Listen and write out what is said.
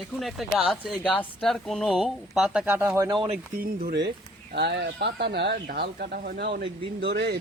দেখুন একটা গাছ, এই গাছটার কোনো পাতা কাটা হয় না অনেক দিন ধরে, পাতা না, ঢাল কাটা হয় না অনেক দিন ধরে।